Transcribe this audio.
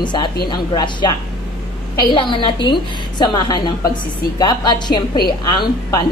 Sa atin ang grasya. Kailangan nating samahan ng pagsisikap at syempre ang